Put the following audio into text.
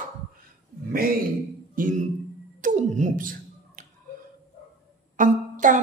Mate in two moves. Ang